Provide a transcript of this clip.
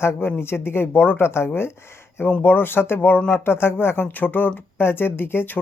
থাকবে, নিচের দিকে ওই বড়টা থাকবে এবং বড়োর সাথে বড় নাটটা থাকবে। এখন ছোটোর প্যাচের দিকে।